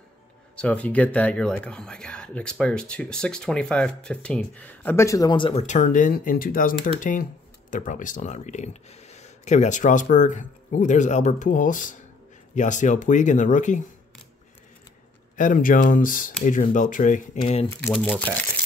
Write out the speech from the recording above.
So if you get that, you're like, oh my God, it expires 6/25/15. I bet you the ones that were turned in in 2013, they're probably still not redeemed. Okay, we got Strasburg. Ooh, there's Albert Pujols. Yasiel Puig in the rookie. Adam Jones, Adrian Beltre, and one more pack.